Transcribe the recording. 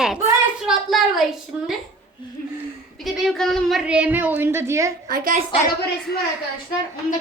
Böyle suratlar var içinde. Bir de benim kanalım var RM Oyunda diye. Arkadaşlar. Araba resmi var arkadaşlar. Onu da